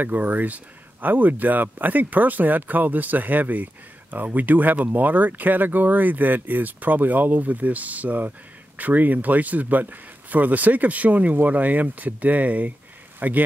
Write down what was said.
Categories. I think personally I'd call this a heavy. We do have a moderate category that is probably all over this tree in places, but for the sake of showing you what I am today, again,